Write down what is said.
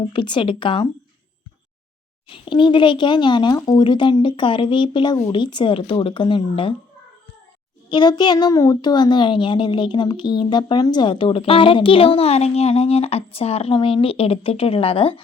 മൂപ്പിച്ചെടുക്കാം. ഇനി ഇതിലേക്ക് ഞാൻ ഒരു തണ്ട് കറിവേപ്പില കൂടി ചേർത്ത് കൊടുക്കുന്നുണ്ട്. ഇതൊക്കെ ഒന്ന് മൂത്ത് വന്നു കഴിഞ്ഞാൽ ഇതിലേക്ക് നമുക്ക് ഈന്തപ്പഴം ചേർത്ത് കൊടുക്കാം. 1/2 കിലോ നാരങ്ങയാണ് ഞാൻ അച്ചാറിന് വേണ്ടി എടുത്തിട്ടുള്ളത്.